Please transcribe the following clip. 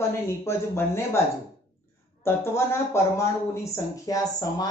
અને નિપજ બંને બાજુ તત્વના પરમાણુઓની સંખ્યા સમાન.